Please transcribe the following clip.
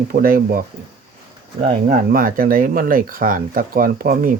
ผู้ใดบอก รายงานมาจั่งใดมันเลยค้าน แต่ก่อนพอมี